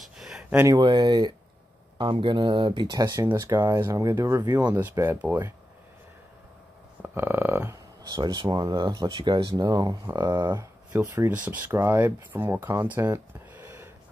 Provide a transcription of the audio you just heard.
Anyway, I'm gonna be testing this, guys, and I'm gonna do a review on this bad boy. So I just wanted to let you guys know. Feel free to subscribe for more content.